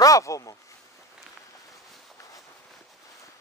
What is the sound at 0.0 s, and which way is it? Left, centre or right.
Speech, left.